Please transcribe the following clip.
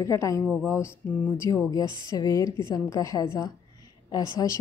का टाइम होगा, मुझे हो गया सवेर किस्म का हैज़ा, ऐसा।